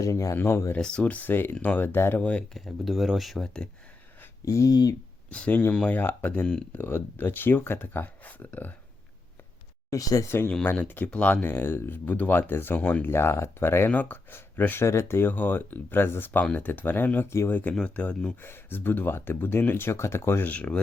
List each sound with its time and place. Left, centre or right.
0.0 s speech: left
0.8 s speech: centre; by 2.2 s left
2.5 s speech: centre
4.4 s speech: left
5.7 s speech: centre
6.7 s speech: left
9.9 s speech: left
10.2 s speech: left
10.5 s speech: centre
18.3 s speech: left
20.5 s speech: centre